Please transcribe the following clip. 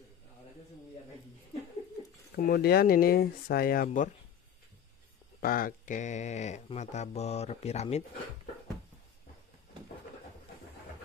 Kemudian ini saya bor pakai mata bor piramid.